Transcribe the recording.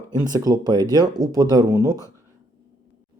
Енциклопедія у подарунок.